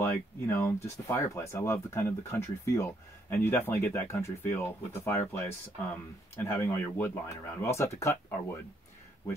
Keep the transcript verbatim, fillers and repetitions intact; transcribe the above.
Like, you know, just the fireplace. I love the kind of the country feel, and you definitely get that country feel with the fireplace, um, and having all your wood lying around. We also have to cut our wood, which